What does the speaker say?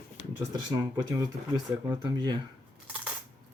Нічого страшного, потім роздуплюся, як воно там є.